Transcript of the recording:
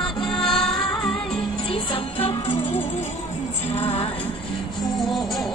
解，只心急觀察。